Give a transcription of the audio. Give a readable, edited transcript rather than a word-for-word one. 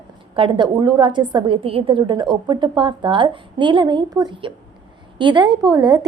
கடந்த உள்ளூராட்சி சபை தேர்தலுடன் ஒப்பிட்டு பார்த்தால் நிலைமை புரியும். இதேபோல.